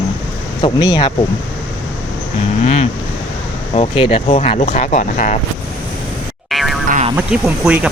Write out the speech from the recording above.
ส่งนี่ครับผม โอเค เดี๋ยวโทรหาลูกค้าก่อนนะครับ เมื่อกี้ผมคุยกับ